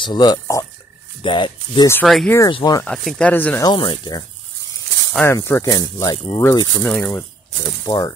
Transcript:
So look, this right here is one, I think that is an elm right there. I am freaking like really familiar with their bark.